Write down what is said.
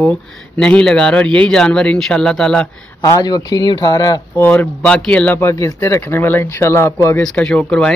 वो नहीं लगा रहा। और यही जानवर इंशाअल्लाह ताला आज वक्खी नहीं उठा रहा और बाकी अल्लाह पाक इज़्ज़तें रखने वाला इंशाअल्लाह आपको आगे इसका शौक करवाएं।